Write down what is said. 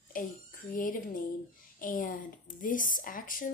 a creative name, and this actually.